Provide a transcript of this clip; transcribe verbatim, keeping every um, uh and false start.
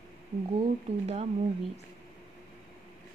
Go to the movies.